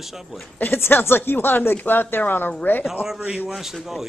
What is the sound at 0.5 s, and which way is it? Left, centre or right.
A woman's voice, left.